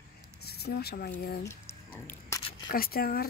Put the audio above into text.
Să ținem așa mai... Ca să te